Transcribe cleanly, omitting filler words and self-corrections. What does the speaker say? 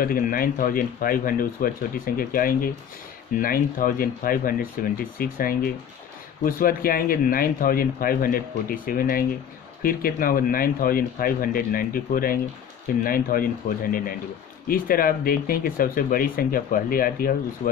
देखिए 9500, उसके बाद छोटी संख्या क्या आएंगे 9576 आएंगे। उसके बाद क्या आएंगे 9547 आएंगे। फिर कितना होगा 9594 आएंगे, फिर 9494। इस तरह आप देखते हैं कि सबसे बड़ी संख्या पहले आती है, उसके बाद।